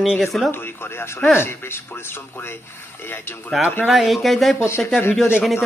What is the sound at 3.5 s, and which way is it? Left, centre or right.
Speech, centre.